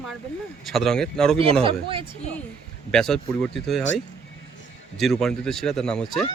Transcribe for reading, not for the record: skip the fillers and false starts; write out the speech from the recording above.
সাদা রঙের না, ওরকমই মনে হবে। ব্যাসল্ট পরিবর্তিত হয়ে হয় যে রূপান্তরিত শিলা, তার নাম হচ্ছে।